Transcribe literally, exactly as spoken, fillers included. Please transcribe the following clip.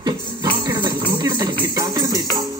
धा किड़ धिता किड़।